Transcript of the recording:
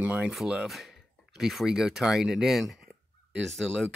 Mindful of before you go tying it in is the